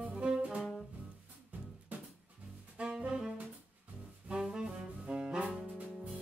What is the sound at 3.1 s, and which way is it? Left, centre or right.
Saxophone, centre.